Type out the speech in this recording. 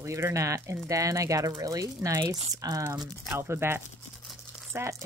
Believe it or not. And then I got a really nice alphabet set.